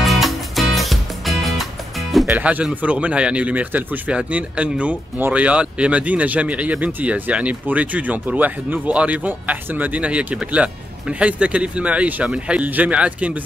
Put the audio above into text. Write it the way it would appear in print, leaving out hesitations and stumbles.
الحاجة المفروغ منها يعني اللي ما يختلفوش فيها اثنين، انه مونريال هي مدينة جامعية بامتياز، يعني pour étudiant، pour واحد nouveau arrivant، أحسن مدينة هي كيبك. لا من حيث تكاليف المعيشة، من حيث الجامعات كاين.